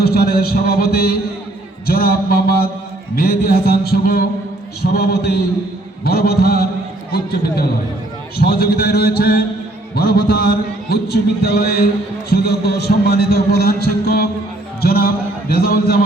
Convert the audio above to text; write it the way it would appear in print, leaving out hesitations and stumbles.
অনুষ্ঠানের সভাপতি জনাব মোহাম্মদ মেহেদী হাসান শুভ, সভাপতি বড়পাথার উচ্চ বিদ্যালয়। সহযোগিতায় রয়েছে বড়পাথার উচ্চ বিদ্যালয়ের সুযোগ্য সম্মানিত প্রধান শিক্ষক জনাব রেজাউল জামান।